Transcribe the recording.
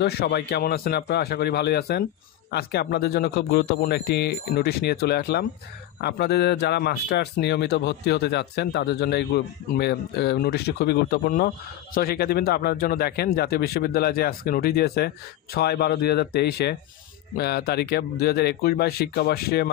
সবাই কেমন আছেন আপনারা? আশা করি ভালোই আছেন। আজকে আপনাদের জন্য খুব গুরুত্বপূর্ণ একটি নোটিশ নিয়ে চলে আসলাম। আপনাদের যারা মাস্টার্স নিয়মিত ভর্তি হতে যাচ্ছেন তাদের জন্য এই নোটিশটি খুবই গুরুত্বপূর্ণ। সো শিক্ষার্থীবৃন্দ, আপনাদের জন্য দেখেন জাতীয় বিশ্ববিদ্যালয় যে আজকে নোটিশ দিয়েছে 6/12/2023 তারিখে 2021-22 শিক্ষাবর্ষে।